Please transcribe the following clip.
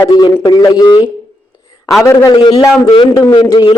என் பிள்ளையே. அவர்கள் எல்லாம் வேண்டும் என்று.